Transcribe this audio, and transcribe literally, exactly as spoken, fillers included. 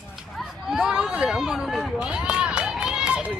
I'm going over there. I'm going over there. You are?